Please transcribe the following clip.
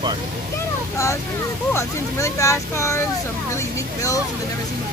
It's been really cool. I've seen some really fast cars, some really unique builds that I've never seen.